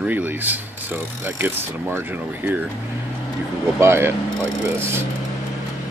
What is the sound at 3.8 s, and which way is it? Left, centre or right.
Speech, right.